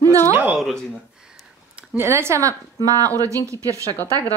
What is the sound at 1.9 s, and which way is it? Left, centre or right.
Speech, right.